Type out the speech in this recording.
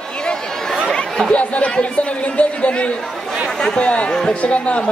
तिथे असणाऱ्या पोलिसांना विनंती आहे की त्यांनी कृपया प्रेक्षकांना.